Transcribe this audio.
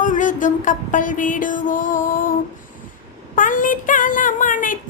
முழுதும் கப்பல் விடுவோம். பள்ளித்தலம் அனைத்து.